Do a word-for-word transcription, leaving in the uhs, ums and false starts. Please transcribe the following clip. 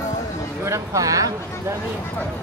อยู่ทางขวา